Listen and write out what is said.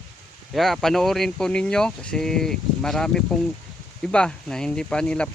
Kaya panoorin po ninyo kasi marami pong iba na hindi pa nila.